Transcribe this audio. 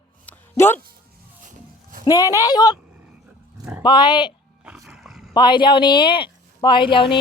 หยุด เน่เน่หยุด ปล่อย ปล่อยเดี๋ยวนี้ ปล่อยเดี๋ยวนี้